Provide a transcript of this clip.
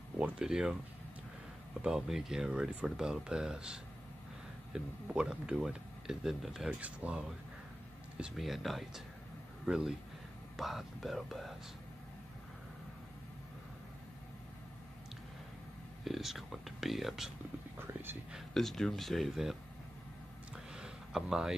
One video about me getting ready for the battle pass and what I'm doing, and then the next vlog is me at night really buying the battle pass. It is going to be absolutely crazy. This Doomsday event, I might.